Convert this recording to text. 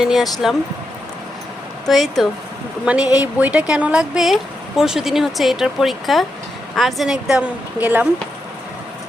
নিয়ে আসলাম। তো এই তো, মানে এই বইটা কেন লাগবে, পরশু দিনই হচ্ছে এটার পরীক্ষা, আর্জেন্ট একদম গেলাম।